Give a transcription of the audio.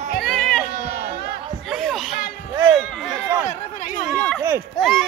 Hey, hey.